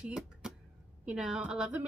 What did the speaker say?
Cheap. You know, I love the